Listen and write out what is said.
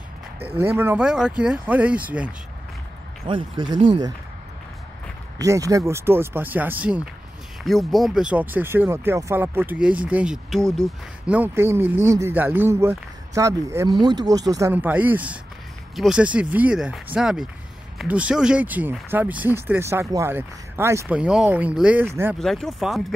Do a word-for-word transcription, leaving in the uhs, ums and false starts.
Lembra Nova York, né? Olha isso, gente. Olha que coisa linda. Gente, não é gostoso passear assim? E o bom, pessoal, que você chega no hotel, fala português, entende tudo, não tem milindre da língua, sabe? É muito gostoso estar num país que você se vira, sabe? Do seu jeitinho, sabe? Sem estressar com a área. Ah, espanhol, inglês, né? Apesar que eu falo muito bem.